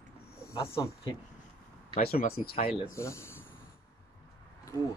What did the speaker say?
Was so ein Fick? Weißt schon, was ein Teil ist, oder? Oh.